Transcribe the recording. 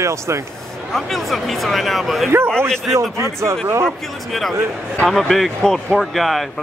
Else think? I'm feeling some pizza right now, but you're always feeling pizza, bro. If the barbecue looks good, I'll get it. I'm a big pulled pork guy, but